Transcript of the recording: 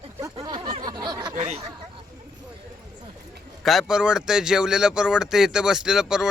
घरी. काय परवडतंय? जेवलेलं परवडतंय, इथं बसलेलं परवडतंय?